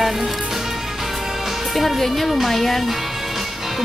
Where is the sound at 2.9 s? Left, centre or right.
Centre.